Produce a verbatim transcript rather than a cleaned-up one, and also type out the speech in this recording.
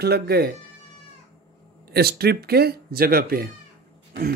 लग गए स्ट्रिप के जगह पे।